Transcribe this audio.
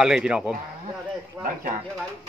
เลยพี่น้องผม หลังจาก